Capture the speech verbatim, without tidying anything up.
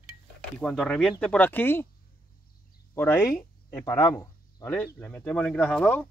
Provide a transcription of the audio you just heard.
Y cuando reviente por aquí, por ahí, le paramos, ¿vale? Le metemos el engrasador.